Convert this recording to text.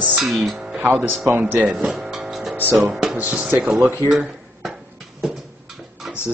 See how this phone did. So let's just take a look here. This